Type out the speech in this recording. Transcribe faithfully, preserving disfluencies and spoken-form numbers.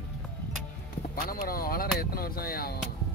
பனைமரம் வளர எத்தனை வருஷம் ஆகும்?